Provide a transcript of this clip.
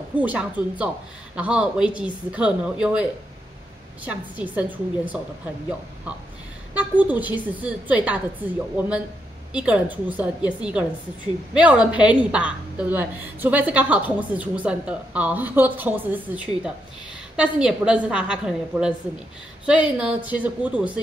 互相尊重，然后危急时刻呢，又会向自己伸出援手的朋友。好，那孤独其实是最大的自由。我们一个人出生，也是一个人死去，没有人陪你吧，对不对？除非是刚好同时出生的啊，或同时死去的，但是你也不认识他，他可能也不认识你。所以呢，其实孤独是。